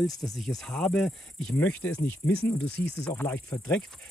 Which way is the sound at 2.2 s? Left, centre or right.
Left.